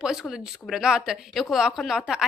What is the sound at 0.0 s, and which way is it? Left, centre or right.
A woman's voice, centre.